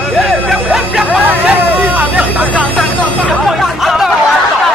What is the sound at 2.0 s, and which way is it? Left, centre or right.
Vehicle, right.